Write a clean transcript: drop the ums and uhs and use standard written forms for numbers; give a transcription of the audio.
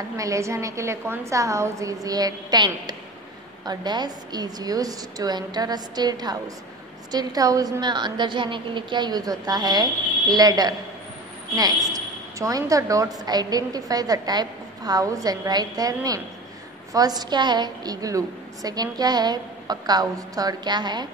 में ले जाने के लिए कौन सा हाउस इजी है? Tent. और dash is used to enter a stilt house. Stilt house में अंदर जाने के लिए क्या यूज होता है? Ladder. Next, join the dots, identify the type of house and write their name. First क्या है? इग्लू। सेकेंड क्या है? पक्का हाउस। थर्ड क्या है?